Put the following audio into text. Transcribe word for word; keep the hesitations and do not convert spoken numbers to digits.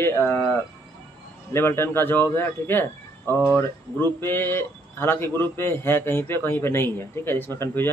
Level ten का job है, ठीक है। और ग्रुप पे, हालांकि ग्रुप पे है कहीं पे कहीं पे नहीं है, ठीक है, इसमें कंफ्यूजन।